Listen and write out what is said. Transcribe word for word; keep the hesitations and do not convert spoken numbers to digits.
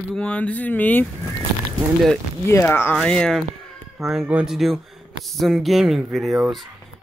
Everyone, this is me, and uh, yeah, I am I am going to do some gaming videos.